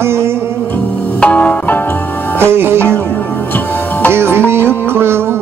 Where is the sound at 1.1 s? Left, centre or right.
Centre.